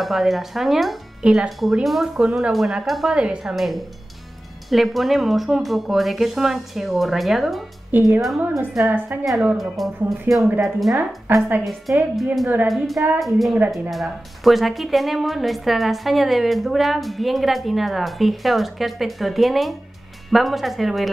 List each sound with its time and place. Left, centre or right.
0.0 s a woman's voice: centre
1.2 s a woman's voice: centre
1.6 s a woman's voice: centre
3.2 s a woman's voice: centre
3.5 s a woman's voice: centre
7.9 s speech: right
9.1 s speech: right
9.6 s a woman's voice: centre
11.3 s a woman's voice: right
11.6 s a woman's voice: centre